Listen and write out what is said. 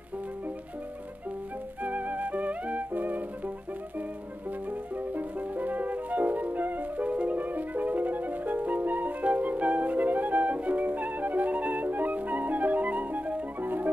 (no speech)